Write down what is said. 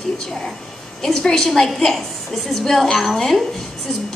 Future. Inspiration like this. This is Will Allen. This is